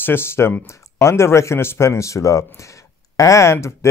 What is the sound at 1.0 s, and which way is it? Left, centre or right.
Speech, left.